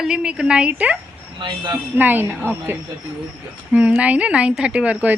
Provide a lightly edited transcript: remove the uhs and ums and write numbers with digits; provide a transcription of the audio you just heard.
మళ్ళీ మీకు నైట్ 9 దాకా. 9, ఓకే. 9:30 ఓపిక. 9, 9:30 వరకు.